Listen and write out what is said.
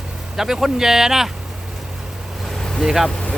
จะเป็นคนแย่นะ นี่ครับ